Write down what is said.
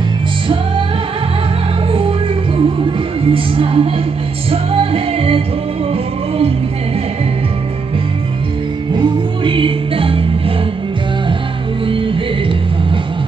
서울 부산 서해 동해 우리 땅 한가운데.